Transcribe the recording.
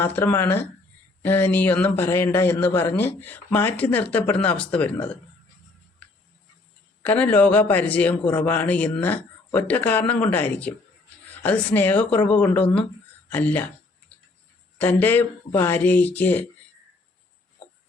മാത്രമാണ് നീയൊന്നും പറയണ്ട എന്ന് പറഞ്ഞ് മാറ്റി നിർത്തപ്പെടുന്ന അവസ്ഥ വരുന്നത്. കാരണം ലോക പരിചയം കുറവാണ് എന്ന ഒറ്റ കാരണം കൊണ്ടായിരിക്കും. അത് സ്നേഹക്കുറവ് കൊണ്ടൊന്നും അല്ല. തന്റെ ഭാര്യയ്ക്ക്.